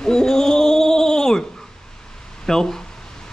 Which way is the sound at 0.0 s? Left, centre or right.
Centre.